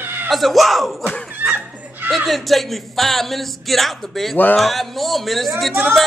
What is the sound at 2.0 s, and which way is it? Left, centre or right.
A man's voice, centre.